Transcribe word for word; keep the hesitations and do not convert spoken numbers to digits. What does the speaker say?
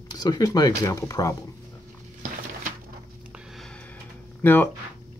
So here's my example problem. Now,